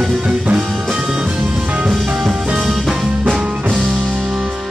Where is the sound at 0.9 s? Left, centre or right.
Centre.